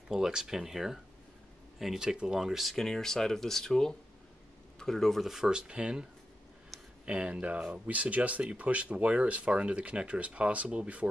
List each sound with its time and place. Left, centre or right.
0.1 s speech: centre
5.2 s speech: centre
7.1 s speech: right